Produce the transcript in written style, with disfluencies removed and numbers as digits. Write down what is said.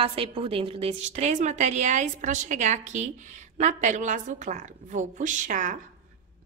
Passei por dentro desses três materiais para chegar aqui na pérola azul claro. Vou puxar.